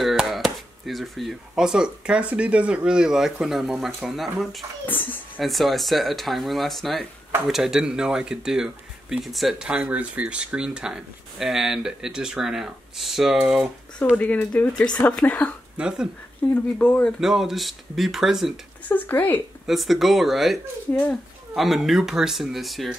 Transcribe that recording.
These are for you. Also, Cassidy doesn't really like when I'm on my phone that much. And so I set a timer last night, which I didn't know I could do, but you can set timers for your screen time, and it just ran out. So... So what are you going to do with yourself now? Nothing. You're going to be bored. No, I'll just be present. This is great. That's the goal, right? Yeah. I'm a new person this year.